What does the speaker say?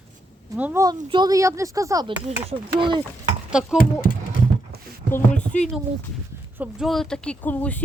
Ну, бджоли я б не сказав би, друзі, що бджоли в такому конвульсійному, що бджоли такі конвульсійні.